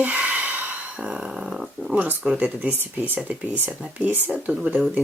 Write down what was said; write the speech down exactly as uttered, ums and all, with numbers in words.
Можна скоротити двісті п'ятдесят і п'ятдесят на п'ятдесят, тут буде один.